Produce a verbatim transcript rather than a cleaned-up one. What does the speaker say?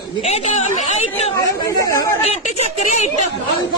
ایہہ اٹ اٹ چک رہیا اٹ۔